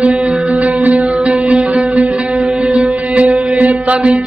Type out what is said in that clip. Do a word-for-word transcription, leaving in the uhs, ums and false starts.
Tam.